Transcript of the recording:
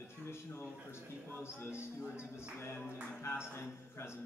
The traditional First Peoples, the stewards of this land in the past and present.